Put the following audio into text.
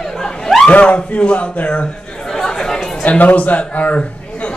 There are a few out there, and those that are.